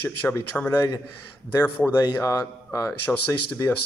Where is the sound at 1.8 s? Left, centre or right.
Centre.